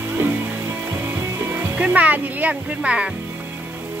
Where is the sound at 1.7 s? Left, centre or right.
Centre.